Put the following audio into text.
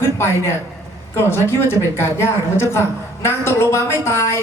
ขึ้นไปเนี่ยก็ฉันคิดว่าจะเป็นการยากนะพระเจ้าค่ะ นางตกลงมาไม่ตาย